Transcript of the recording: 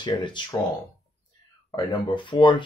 here, and it's strong. All right, number 4.